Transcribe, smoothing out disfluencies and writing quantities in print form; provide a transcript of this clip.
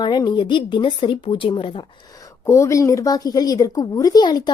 நியதி தினசரி பூஜை முறைதான். கோவில் நிர்வாகிகள் இதற்கு உறுதி அளித்த.